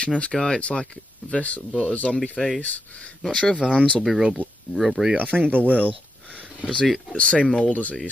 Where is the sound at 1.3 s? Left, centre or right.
Left.